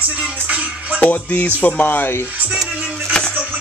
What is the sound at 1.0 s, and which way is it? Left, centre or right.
Speech, left.